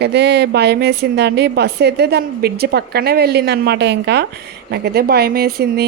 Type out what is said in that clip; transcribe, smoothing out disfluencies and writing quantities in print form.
అయితే భయం వేసిందండి. బస్సు అయితే దాని బ్రిడ్జ్ పక్కనే వెళ్ళింది అనమాట. ఇంకా నాకైతే భయం వేసింది.